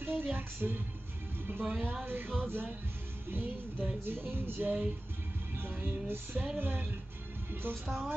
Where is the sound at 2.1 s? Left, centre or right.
Right.